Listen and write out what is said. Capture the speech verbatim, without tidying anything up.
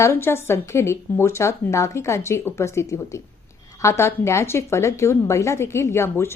हजारोंच्या संख्येने मोर्चात नागरिकांची उपस्थिती होती. हातात न्यायाचे फलक घेऊन महिला देखील या मोर्चात.